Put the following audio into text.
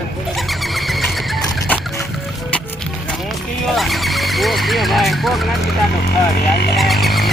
હું થયો? કોક થયો ભાઈ, કોક નથી તાતો ખર યાર.